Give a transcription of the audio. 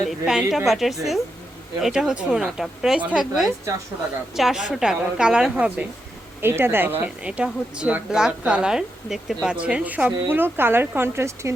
প্যান্টটা butter silk, এটা হচ্ছে ওনাটা। প্রাইস থাকবে 400 টাকা। 400 টাকা। কালার হবে। এটা দেখেন, এটা হচ্ছে ব্ল্যাক কালার, দেখতে পাচ্ছেন সবগুলো কালার কন্ট্রাস্ট।